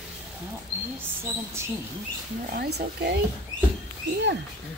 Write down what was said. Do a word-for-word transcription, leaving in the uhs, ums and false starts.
Well, he is seventeen. Your eyes okay? Yeah.